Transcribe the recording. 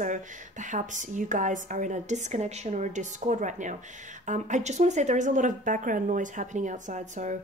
So perhaps you guys are in a disconnection or a discord right now. I just want to say there is a lot of background noise happening outside, so